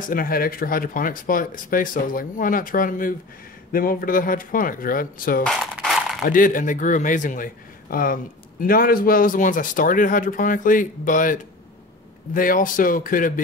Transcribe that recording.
And I had extra hydroponic space, so I was like, why not try to move them over to the hydroponics, right? So I did, and they grew amazingly. Not as well as the ones I started hydroponically, but they also